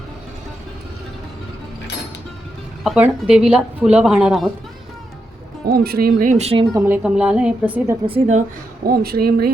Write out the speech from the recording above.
आपण देवीला फुलं वाहणार आहोत. ओम श्रीम ह्रीम श्रीम कमले कमलालये प्रसिद्ध प्रसिद्ध. ओम श्रीम ह्रीम.